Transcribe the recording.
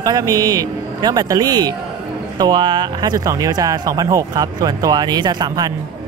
ก็จะมีเรื่องแบตเตอรี่ ตัว 5.2 นิ้วจะ 2,600 ครับ ส่วนตัวนี้จะ 3,000